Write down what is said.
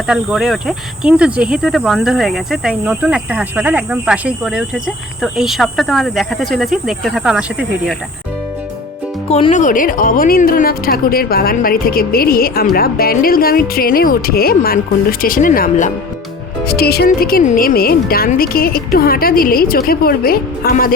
গড়ে ওঠে, কিন্তু যেহেতু এটা বন্ধ হয়ে গেছে তাই নতুন একটা হাসপাতাল একদম পাশেই গড়ে উঠেছে। তো এই সবটা তোমাদের দেখাতে চলেছি, দেখতে থাকো আমার সাথে ভিডিওটা। কোন্নগরের অবনীন্দ্রনাথ ঠাকুরের বাগান বাড়ি থেকে বেরিয়ে আমরা ব্যান্ডেলগামী ট্রেনে উঠে মানকুণ্ডু স্টেশনে নামলাম। স্টেশন থেকে নেমে ডান দিকে একটু হাঁটা দিলেই চোখে পড়বে আমাদের।